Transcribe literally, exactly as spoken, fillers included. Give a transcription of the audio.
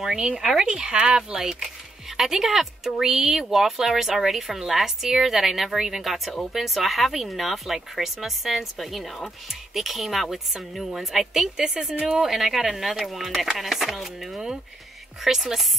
Morning. I already have like, I think I have three wallflowers already from last year that I never even got to open. So I have enough like Christmas scents, but you know, they came out with some new ones. I think this is new, and I got another one that kind of smelled new. Christmas.